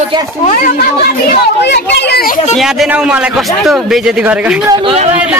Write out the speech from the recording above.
यहाँ चाहिँ मलाई कस्तो बेइज्जती गरेको।